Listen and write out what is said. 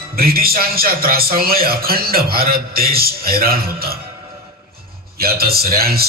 ब्रिटिशांच्या त्रासामुळे अखंड भारत देश हैराण होता. यातच रँड.